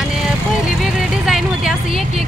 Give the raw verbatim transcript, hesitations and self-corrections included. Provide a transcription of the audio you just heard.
आणि पहिली वेगळी डिझाईन होती, असं एक एक.